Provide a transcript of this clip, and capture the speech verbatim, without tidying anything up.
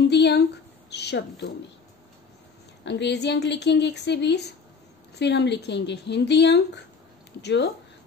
हिंदी अंक शब्दों में। अंग्रेजी अंक लिखेंगे एक से बीस, फिर हम लिखेंगे हिंदी अंक जो।